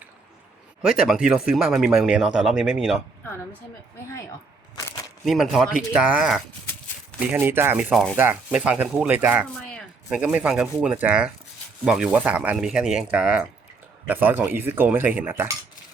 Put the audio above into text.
เฮ้ยแต่บางทีเราซื้อมามันมีมายองเนสเนาะแต่รอบนี้ไม่มีเนาะ อ้าวแล้วไม่ใช่ไม่ให้เหรอ นี่มันซอสพริกจ้า มีแค่นี้จ้า มีสองจ้า ไม่ฟังฉันพูดเลยจ้า ทำไมอ่ะ มันก็ไม่ฟังฉันพูดนะจ๊ะ บอกอยู่ว่าสามอันมีแค่นี้เองจ้า แต่ซอสของอีซิโกไม่เคยเห็นนะจ๊ะ